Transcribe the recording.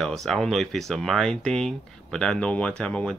I don't know if it's a mind thing, but I know one time I went